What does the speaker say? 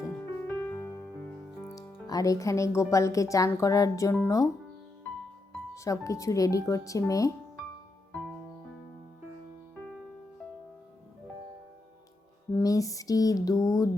আর এখানে গোপালকে চান করার জন্য সব কিছু রেডি করছে মেয়ে। মিশ্রি, দুধ,